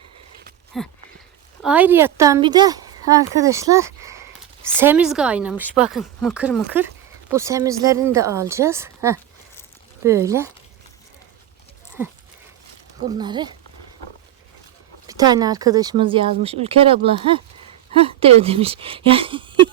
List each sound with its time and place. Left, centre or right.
0.7 s a woman's voice: centre
13.1 s speech: centre
15.0 s speech: centre